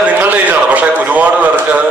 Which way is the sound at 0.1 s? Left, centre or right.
Right.